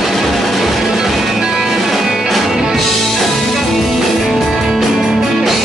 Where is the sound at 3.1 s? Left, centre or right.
Centre.